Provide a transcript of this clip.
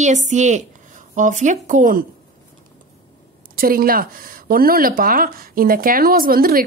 PSA of a cone. சரிங்களா? ஒன்றும் இல்லைப்பா, இந்த கேன்வாஸ் வந்து.